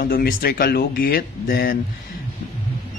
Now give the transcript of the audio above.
Do Mr. Kalugit, then.